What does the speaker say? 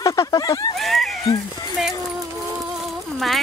मैं हूँ।